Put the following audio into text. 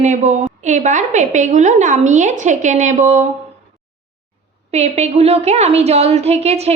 নেব। এবার পেঁপেগুলো নামিয়ে ছেঁকে নেব। পেঁপেগুলোকে আমি জল থেকে।